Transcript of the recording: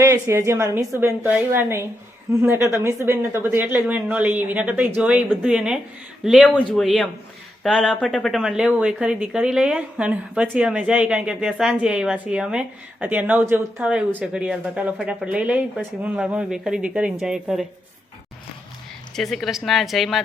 છે. હજી અમારા મીસુબેન તો આવ્યા નહીં, નકર તો મીસુબેનને તો બધું એટલે જ હું એને ન લઈ આવી, નકર તો એ જોવે એ બધું એને લેવું જ હોય એમ. તો હાલ ફટાફટ અમારે લેવું હોય ખરીદી કરી લઈએ અને પછી અમે જઈએ, કારણ કે ત્યાં સાંજે આવ્યા છીએ અમે. અત્યારે 9 જેવું થવા આવ્યું છે ઘડિયાળમાં. ચાલો ફટાફટ લઈ લઈ, પછી હું ને મારા મમ્મી બે ખરીદી કરીને જઈએ ઘરે. જય શ્રી કૃષ્ણ, જય.